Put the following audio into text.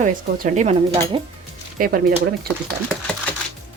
వేసుకోవచ్చండి మనం ఇలాగే. పేపర్ మీద కూడా మీకు చూపిస్తాను.